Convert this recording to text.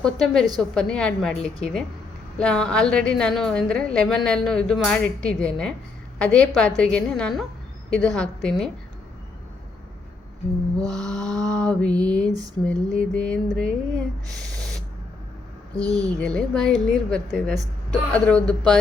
ಕೊತ್ತಂಬರಿ ಸೊಪ್ಪನ್ನು add ಮಾಡಲಿಕ್ಕಿದೆ. Already ನಾನು ಅಂದರೆ ಲೆಮನನ್ನು ಇದು ಮಾಡಿಟ್ಟಿದ್ದೇನೆ. ಅದೇ ಪಾತ್ರೆಗೆ ನಾನು ಇದು ಹಾಕ್ತೀನಿ. ವಾವ್, ಏನು ಸ್ಮೆಲ್ ಇದೆ ಅಂದರೆ ಈಗಲೇ ಬಾಯಲ್ಲಿ ನೀರು ಬರ್ತಾಯಿದೆ ಅಷ್ಟು. ಅದರ ಒಂದು.